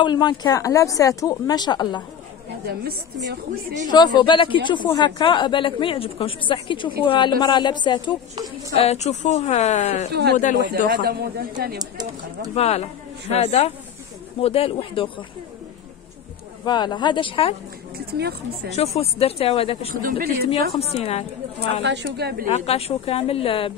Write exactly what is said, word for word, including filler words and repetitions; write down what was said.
والمانكا لابساتو ما شاء الله. هذا من ستمية وخمسين. شوفوا بالك كي تشوفوا هكا بالك ما يعجبكمش، بصح كي تشوفوها المرأة لابساتو آه تشوفوه آه موديل واحد آخر. هذا موديل ثاني واحد آخر. voilà، هذا موديل واحد آخر. voilà، هذا شحال؟ ثلاثمية وخمسين. شوفوا الصدر تاعو هذاك ثلاثمية وخمسين الف. voilà، عقاشو كاع باليد. عقاشو كامل.